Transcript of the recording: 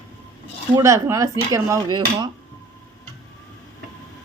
சூடாக இருக்கனால சீக்கிரமாக வேகும்.